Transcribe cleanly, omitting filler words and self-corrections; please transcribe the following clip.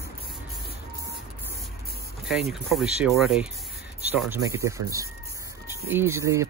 Okay, and you can probably see already starting to make a difference. Just easily